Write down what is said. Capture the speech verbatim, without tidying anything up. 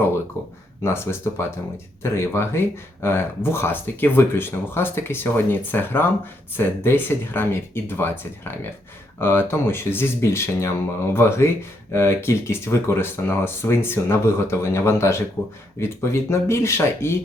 Ролику у нас виступатимуть три ваги. Е, Вухастики, виключно вухастики сьогодні це грам, це десять грамів і двадцять грамів. Е, Тому що зі збільшенням ваги е, кількість використаного свинцю на виготовлення вантажику відповідно більша, і